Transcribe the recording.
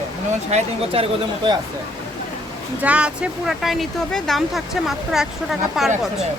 মনে হয় 3.5 গজ 4 গজের মতোই আছে। যা আছে পুরোটাই নিতে হবে। দাম থাকছে মাত্র 100 টাকা পার গজ।